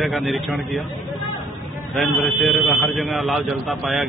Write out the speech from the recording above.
का निरीक्षण किया। रैन बसेरे में हर जगह अलाव जलता पाया।